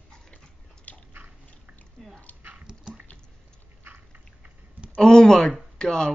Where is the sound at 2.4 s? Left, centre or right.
Right.